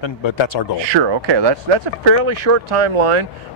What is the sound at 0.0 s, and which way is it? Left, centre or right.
Speech, left.